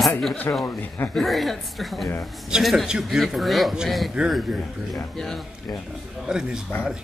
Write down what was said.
You're tall. Yeah. Very headstrong. Yeah. She's a too beautiful girl. She's very, very pretty. Yeah. Yeah. What a nice body.